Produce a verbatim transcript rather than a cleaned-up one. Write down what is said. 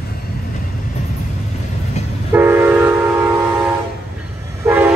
(no speech)